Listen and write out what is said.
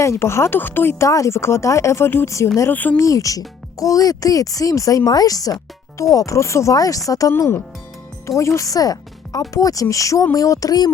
Багато хто й далі викладає еволюцію, не розуміючи. Коли ти цим займаєшся, то просуваєш сатану. То й усе. А потім що ми отримаємо?